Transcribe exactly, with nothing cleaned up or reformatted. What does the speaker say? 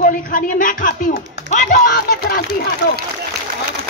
गोली खानी है, मैं खाती हूँ। आ जाओ, आप में क्रांति है तो।